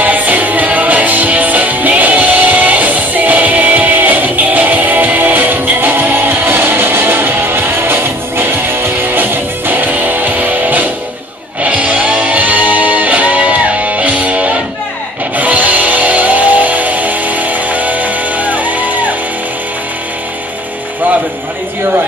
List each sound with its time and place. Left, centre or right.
0.0 s music: right